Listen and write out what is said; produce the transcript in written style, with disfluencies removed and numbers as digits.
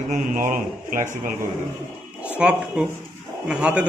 একদম নরম ফ্লেক্সিবল কবুতর, সফট খুব, মানে হাতে।